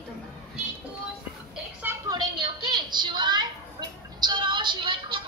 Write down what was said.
एक साथ फोड़ेंगे, ओके? शिवाय करो, शिवाय.